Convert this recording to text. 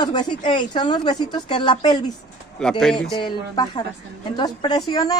Los huesitos, son los huesitos que es la pelvis. La pelvis del pájaro. Entonces presiona.